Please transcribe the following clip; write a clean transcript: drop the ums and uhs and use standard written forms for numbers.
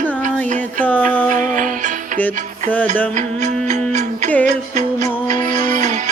നായക ഗദ്ഗദം കേൾക്കുമോ?